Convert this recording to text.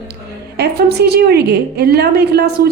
FMCG ഒഴികെ എല്ലാ മേഖലാ.